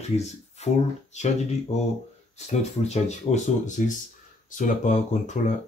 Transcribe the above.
It is full charged or it's not full charge. Also, this solar power controller.